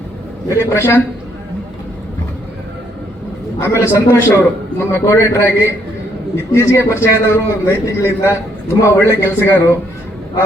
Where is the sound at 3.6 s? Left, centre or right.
Left.